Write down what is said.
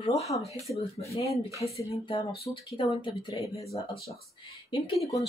بالراحة، بتحس بالاطمئنان، بتحس ان انت مبسوط كده وانت بتراقب هذا الشخص. يمكن يكون.